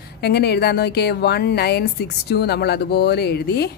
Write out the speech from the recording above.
എങ്ങനെ എഴുതാൻ നോക്കിയേ, 1962 നമ്മൾ അതുപോലെ എഴുതി.